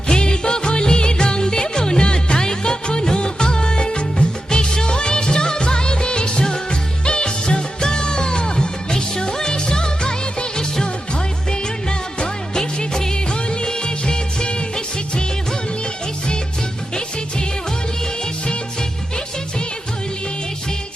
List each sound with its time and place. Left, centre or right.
0.1 s music: left
11.9 s music: left
13.5 s music of bollywood: left